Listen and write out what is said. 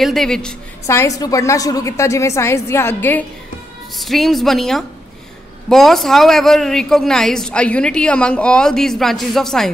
دے وچ سائنس نوں پڑھنا شروع کیتا، جیویں سائنس دیاں اگے streams بنیاں۔ Bose, however, recognized a unity among all these branches of science.